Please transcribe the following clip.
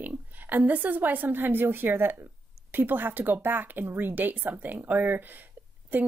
And this is why sometimes you'll hear that people have to go back and redate something, or things.